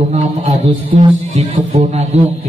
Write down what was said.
Agustus di Kebon Agung.